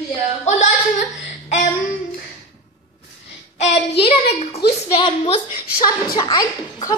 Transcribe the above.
Und Leute, jeder, der gegrüßt werden muss, schreibt bitte ein